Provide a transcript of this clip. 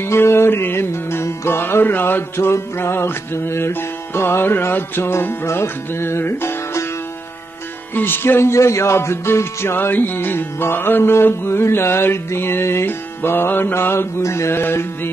Yerim kara topraktır, kara topraktır. İşkence yaptıkça bana gülerdi, bana gülerdi.